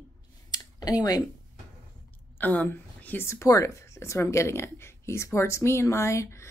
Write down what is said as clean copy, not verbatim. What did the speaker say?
Anyway, he's supportive. That's what I'm getting at. He supports me and my